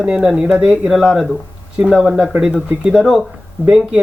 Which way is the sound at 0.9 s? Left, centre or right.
Centre.